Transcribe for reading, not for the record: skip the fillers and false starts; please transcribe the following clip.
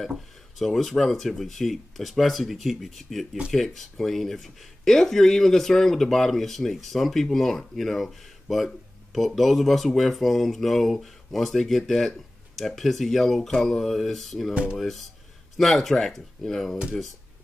So it's relatively cheap, especially to keep your kicks clean. If you're even concerned with the bottom of your sneaks. Some people aren't, you know, but those of us who wear foams know once they get that pissy yellow color, it's, you know, it's not attractive. You know, it just.